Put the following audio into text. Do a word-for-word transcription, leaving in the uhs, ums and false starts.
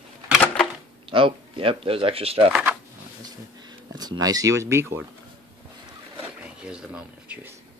Oh, yep, there's extra stuff. Oh, that's a, that's a nice U S B cord. Okay, here's the moment of truth.